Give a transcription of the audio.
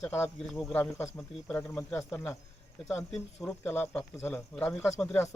काळात गिरीशभाऊ ग्रामविकास मंत्री, पर्यटन मंत्री असताना त्याचं अंतिम स्वरूप त्याला प्राप्त झालं. ग्रामविकास मंत्री असताना.